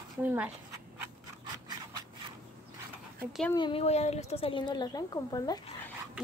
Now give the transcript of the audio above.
Muy mal. Aquí a mi amigo ya le está saliendo la slime, como pueden ver.